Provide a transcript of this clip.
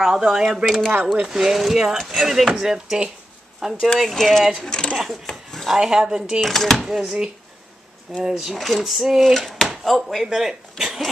Although I am bringing that with me. Yeah, everything's empty. I'm doing good. I have indeed been busy, as you can see. Oh, wait a minute.